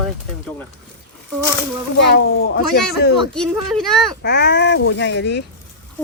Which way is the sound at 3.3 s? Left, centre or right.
Centre.